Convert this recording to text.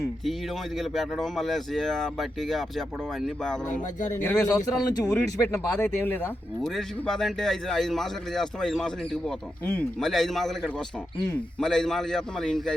తీయడం, ఇది పెట్టడం, మళ్ళీ బట్టిగా అప్పచెప్పడం, అన్ని బాధలు. 20 సంవత్సరాల నుంచి ఊరు విడిచిపెట్టిన బాధ అయితే ఏం లేదా? ఊరేసి బాధ అంటే 5 మాసాలు ఇక్కడ చేస్తాం, 5 మాసాలు ఇంటికి పోతాం, మళ్ళీ 5 మాసాలు ఇక్కడికి వస్తాం, మళ్ళీ 5 మాసాలు చేస్తాం, మళ్ళీ ఇంటికి.